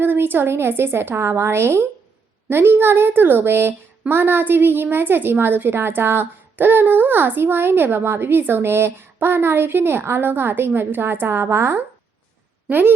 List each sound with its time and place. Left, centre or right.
0.0 s a woman's voice: right
2.5 s a woman's voice: right
12.6 s a woman's voice: right